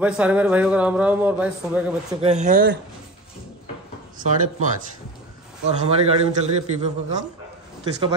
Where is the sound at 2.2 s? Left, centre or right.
Centre.